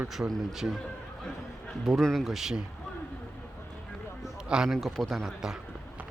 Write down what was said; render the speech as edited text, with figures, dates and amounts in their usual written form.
주었는지 모르는 것이 아는 것보다 낫다.